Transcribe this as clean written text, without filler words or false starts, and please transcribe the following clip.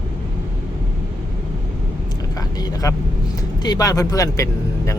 อากาศดีนะครับ ที่บ้านเพื่อนๆเป็นยัง